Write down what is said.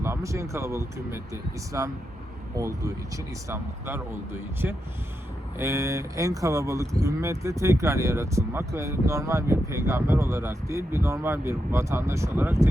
Kullanmış. En kalabalık ümmette İslam olduğu için, İslamlıklar olduğu için en kalabalık ümmetle tekrar yaratılmak ve normal bir peygamber olarak değil, bir normal bir vatandaş olarak.